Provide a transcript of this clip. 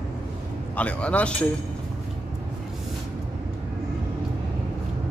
Ali ovo je naše.